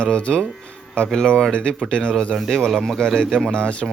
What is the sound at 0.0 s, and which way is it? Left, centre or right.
Speech, left.